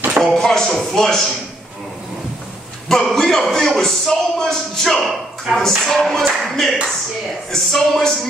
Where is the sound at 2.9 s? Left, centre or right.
Centre.